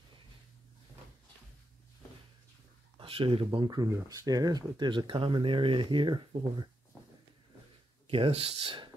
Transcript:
I'll show you the bunkroom upstairs, but there's a common area here for guests.